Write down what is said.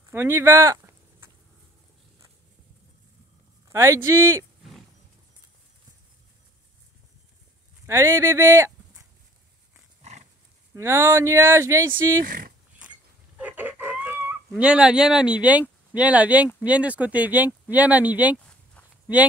On y va. Heidi. Allez bébé. Non, nuage, viens ici. Viens là, viens mamie, viens. Viens là, viens. Viens de ce côté, viens. Viens mamie, viens. Viens.